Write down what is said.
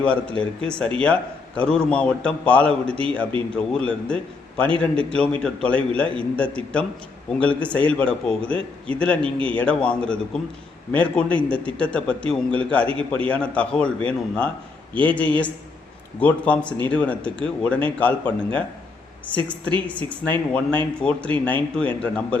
அடிவாரத்தில் இருக்குது. சரியாக கரூர் மாவட்டம் பாலவிடுதி அப்படின்ற ஊர்லேருந்து 12 கிலோமீட்டர் தொலைவில் இந்த திட்டம் உங்களுக்கு செயல்பட போகுது. இதில் நீங்கள் இடம் வாங்குறதுக்கும் மேற்கொண்டு இந்த திட்டத்தை பற்றி உங்களுக்கு அதிகப்படியான தகவல் வேணும்னா AJS code forms நிறுவனத்துக்கு உடனே கால் பண்ணுங்கள். 6369194392 என்ற நம்பர்.